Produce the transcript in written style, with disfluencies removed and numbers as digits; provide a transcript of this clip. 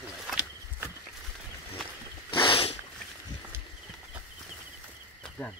Done.